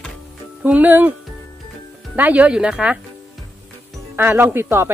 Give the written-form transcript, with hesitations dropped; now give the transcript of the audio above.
ถุงหนึ่งได้เยอะอยู่นะคะ ลองติดต่อไป